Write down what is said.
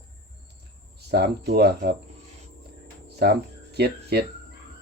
สามตัวครับ 377